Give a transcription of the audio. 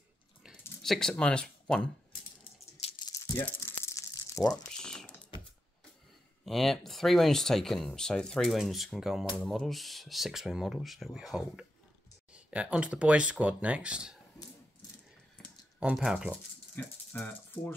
6 at -1. Yep. 4 ups. Yep, 3 wounds taken. So 3 wounds can go on one of the models. 6 wound models, so we hold. Yeah, onto the boys' squad next. On power clock. Yep. 4.